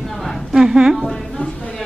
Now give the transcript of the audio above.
Угу. Но в том, что я